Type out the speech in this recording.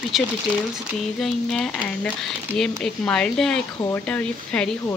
पीछे डिटेल्स दी गई हैं एंड ये एक माइल्ड है, एक हॉट है और ये वेरी हॉट।